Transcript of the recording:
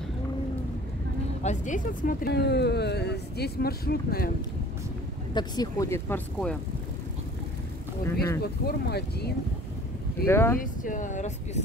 А здесь вот смотри, здесь маршрутное такси ходит морское. Вот видишь, платформа 1. И есть расписание.